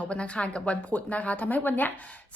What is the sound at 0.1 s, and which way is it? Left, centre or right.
Speech, left.